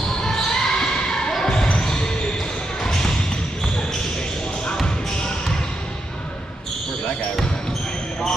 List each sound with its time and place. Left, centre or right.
0.2 s basketball bounce: centre